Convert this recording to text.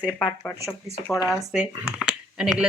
পাট পাট সবকিছু করা আছে। এগুলো।